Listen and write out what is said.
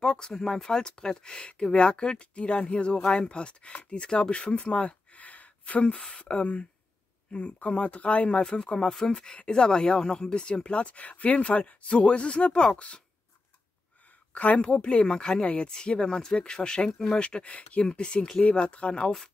Box mit meinem Falzbrett gewerkelt, die dann hier so reinpasst. Die ist, glaube ich, 5 mal 5,3 mal 5,5, ist aber hier auch noch ein bisschen Platz. Auf jeden Fall, so ist es eine Box. Kein Problem. Man kann ja jetzt hier, wenn man es wirklich verschenken möchte, hier ein bisschen Kleber dran.